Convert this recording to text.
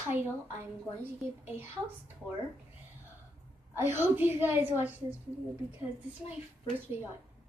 Title, I'm going to give a house tour. I hope you guys watch this video because this is my first video.